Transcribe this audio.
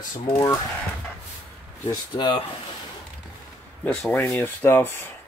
Some more just miscellaneous stuff.